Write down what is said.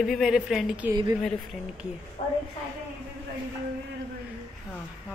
ये भी मेरे फ्रेंड की है, ये भी मेरे फ्रेंड की है। और एक साइकिल ये भी खड़ी थी, वो भी मेरे फ्रेंड की। हाँ।